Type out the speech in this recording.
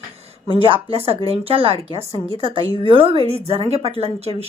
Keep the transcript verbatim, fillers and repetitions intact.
म्हणजे आपल्या सगळ्यांच्या लाडक्या संगीताताई वेळोवेळी जरांगे पाटलांच्या विषयी.